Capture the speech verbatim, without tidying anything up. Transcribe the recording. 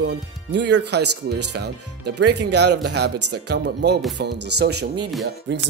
New York high schoolers found that breaking out of the habits that come with mobile phones and social media brings